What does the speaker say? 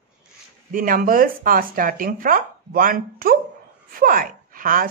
The numbers are starting from 1 to 5. Has